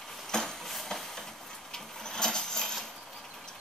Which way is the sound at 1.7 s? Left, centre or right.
Centre.